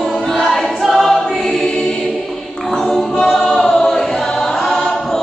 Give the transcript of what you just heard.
Ungayithobi.